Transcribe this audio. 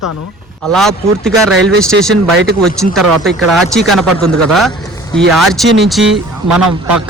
అలా పూర్తిగా railway station బయటకు వచ్చిన తర్వాత ఇక్కడ ఆర్చీ కనపడుతుంది కదా, ఈ ఆర్చీ నుంచి మనం పక్క